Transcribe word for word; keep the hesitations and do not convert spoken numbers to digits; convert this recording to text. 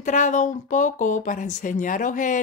Entrado un poco para enseñaros el